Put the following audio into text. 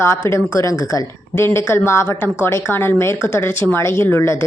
சாப்பிடும் குரங்குகள். திண்டுக்கல் மாவட்டம் கொடைக்கானல் மேற்கு தொடர்ச்சி மலையில் உள்ளது.